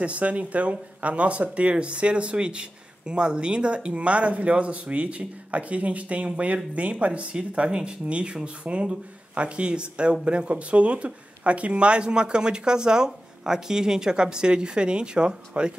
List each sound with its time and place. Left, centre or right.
0.0 s speech: right